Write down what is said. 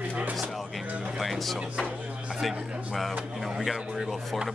The style game we've been playing. So I think, well, you know, we got to worry about Florida.